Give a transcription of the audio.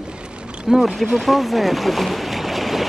Норди, выползай оттуда.